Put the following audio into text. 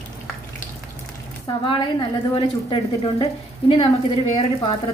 സവാളയും നല്ലതുപോലെ ചുട്ടെടുത്തിട്ടുണ്ട്. ഇനി നമുക്കിതൊരു വേറൊരു പാത്രത്തിൽ